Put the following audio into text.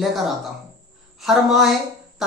लेकर आता हूँ। हर माह।